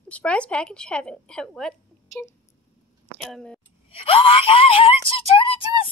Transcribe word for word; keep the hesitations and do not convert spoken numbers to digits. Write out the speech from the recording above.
I'm surprised package having have what? Oh my god, how did she turn into a